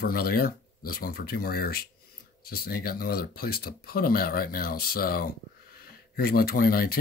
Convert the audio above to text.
For another year. This one for 2 more years. Just ain't got no other place to put them at right now. So here's my 2019.